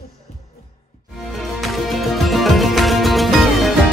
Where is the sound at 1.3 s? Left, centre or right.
Centre.